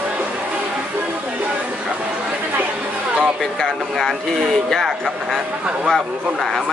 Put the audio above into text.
ครับ ก็เป็นการทำงานที่ยากครับนะฮะเพราะว่าหูเขาหนามาก